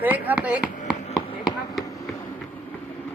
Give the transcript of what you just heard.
เต็กครับเต็ก เต็กครับ